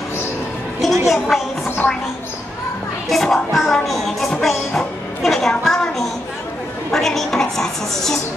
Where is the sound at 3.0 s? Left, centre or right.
Centre.